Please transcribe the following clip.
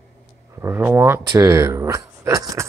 I don't want to.